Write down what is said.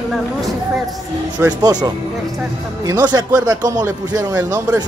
La Lucifer. Su esposo. Exactamente. ¿Y no se acuerda cómo le pusieron el nombre?